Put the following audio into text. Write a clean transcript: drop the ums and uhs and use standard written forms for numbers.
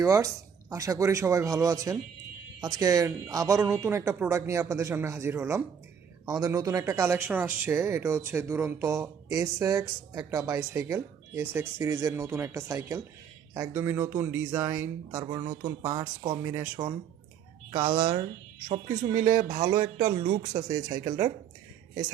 Viewers, আশা করি সবাই ভালো আছেন। আজকে আবারও নতুন একটা প্রোডাক্ট নিয়ে আপনাদের সামনে হাজির হলাম। আমাদের নতুন একটা কালেকশন আসছে, এটা হচ্ছে দুরন্ত SX একটা বাইসাইকেল। SX সিরিজের নতুন একটা সাইকেল, একদমই নতুন ডিজাইন, তারপর নতুন parts combination, colour, সব কিছু মিলে ভালো একটা লুকস আছে এই সাইকেলটার। এই।